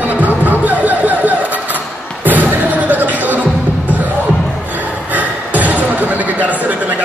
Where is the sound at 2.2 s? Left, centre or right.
Right.